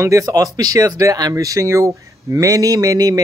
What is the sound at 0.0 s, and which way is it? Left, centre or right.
Speech, right.